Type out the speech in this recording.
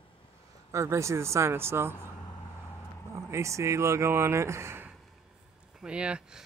Or basically the sign itself. ACA logo on it. But yeah.